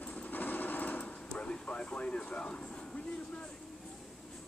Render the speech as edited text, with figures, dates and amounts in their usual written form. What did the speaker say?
Friendly spy plane inbound. We need a medic.